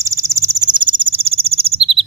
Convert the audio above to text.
(no speech)